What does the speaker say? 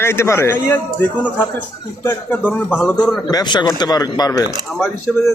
লাগাইতে পারে, যে কোনো খাতে টুকটাক একটা ধরনের ভালো ধরনের ব্যবসা করতে পারবে। আমার হিসেবে।